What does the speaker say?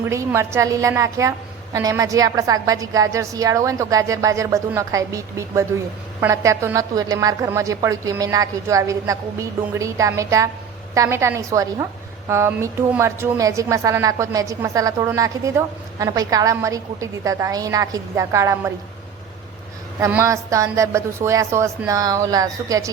ડુંગળી, મરચાં લીલા નાખ્યા અને એમાં જે આપણા શાકભાજી, ગાજર, શિયાળો હોય ને તો ગાજર બાજર બધું નખાય, બીટ બીટ બધું એ. પણ અત્યારે તો નહોતું એટલે મારા ઘરમાં જે પડ્યું હતું એ મેં નાખ્યું. જો આવી રીતના કોબી, ડુંગળી, ટામેટા, ટામેટા નહીં, સોરી હં, મીઠું, મરચું, મેજિક મસાલા નાખવો તો મેજિક મસાલા થોડો નાખી દીધો અને પછી કાળા મરી કૂટી દીધા હતા, અહીં નાખી દીધા કાળા મરી. મસ્ત અંદર બધું સોયા સોસ ને ઓલા શું કહે.